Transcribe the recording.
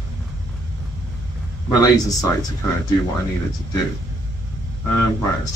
My laser sight to kind of do what I needed to do. Right, let's